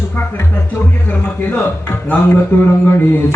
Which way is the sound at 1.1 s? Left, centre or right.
Left.